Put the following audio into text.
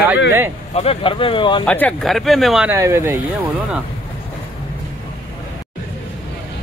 आज नहीं, अबे घर पे मेहमान। अच्छा घर पे मेहमान आए हुए थे, ये बोलो ना।